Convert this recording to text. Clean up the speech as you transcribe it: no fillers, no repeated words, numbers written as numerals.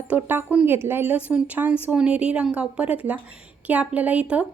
तो टाकून घेतला आहे. लसूण छान सोनेरी रंगावर परतला की आपल्याला इथं.